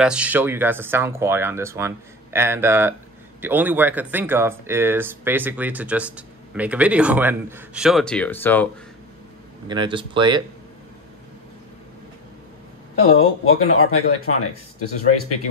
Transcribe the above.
Best show you guys the sound quality on this one. And the only way I could think of is basically to just make a video and show it to you. So I'm gonna just play it. Hello, welcome to RPAG Electronics. This is Ray speaking.